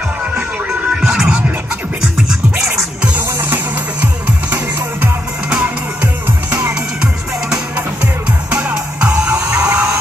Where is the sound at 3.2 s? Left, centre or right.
Right; by 7.8 s centre.